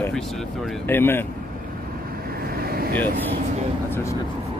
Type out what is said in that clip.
Priesthood authority. Amen. Yes. That's good. That's our scripture for.